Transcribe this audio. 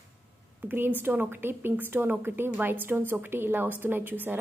Green stone ఒకటి, pink stone ఒకటి, white stones ఒకటి ఇలా వస్తున్నాయి చూసారా.